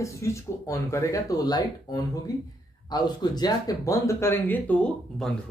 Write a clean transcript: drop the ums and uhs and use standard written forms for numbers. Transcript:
Switch को on करेगा तो लाइट ऑन होगी और उसको जाके बंद करेंगे तो वो बंद होगी।